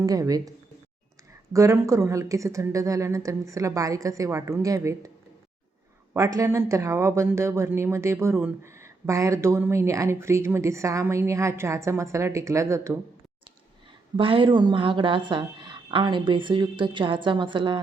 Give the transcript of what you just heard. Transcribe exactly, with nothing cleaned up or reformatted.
घ्यावेत. गरम करून हलकेसे थंड झाल्यानंतर मिक्सरला बारीक असे वाटून घ्यावेत. वाटल्यानंतर हवाबंद भरणीमध्ये भरून बाहेर दोन महिने आणि फ्रीजमध्ये सहा महिने हा चहाचा मसाला टिकला जातो. बाहेरून महागडा असा आणि भेसळयुक्त चहाचा मसाला.